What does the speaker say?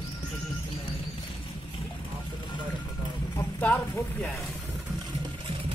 अब तार बहुत लिया है।